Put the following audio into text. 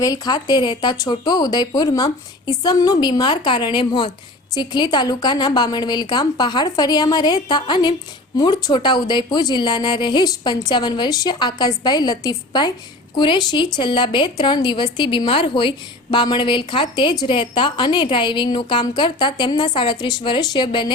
ખાતે રહેતા છોટો ઉદયપુરમાં ઈસમનું બીમાર કારણે મોત. ચીખલી તાલુકાના બામણવેલ ગામ પહાડ ફળિયામાં રહેતા અને મૂળ છોટા ઉદયપુર જિલ્લાના રહીશ 55 વર્ષીય આકાશભાઈ લતીફભાઈ કુરેશી છેલ્લા 2-3 દિવસથી બીમાર હોય બામણવેલ ખાતે જ રહેતા અને ડ્રાઇવિંગનું કામ કરતા તેમના 37 વર્ષીય.